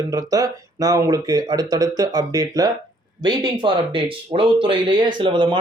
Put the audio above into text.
நான் உங்களுக்கு அடுத்தடுத்து அப்டேட்ல waiting for updates. உளவுத்துறையிலேயே சில விதமான.